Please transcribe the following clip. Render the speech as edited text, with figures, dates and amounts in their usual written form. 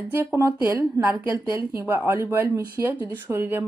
যে কোনো তেল, নারকেল তেল কিংবা অলিভ অয়েল মিশিয়ে যদি শরীরে